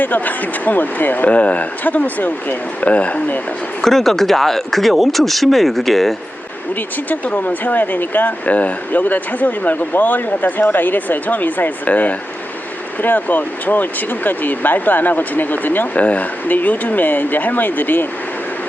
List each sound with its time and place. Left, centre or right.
0.0 s speech: left
3.8 s speech: centre
6.7 s speech: left
8.5 s speech: left
16.0 s speech: left